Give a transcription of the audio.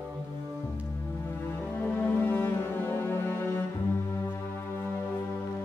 (no speech)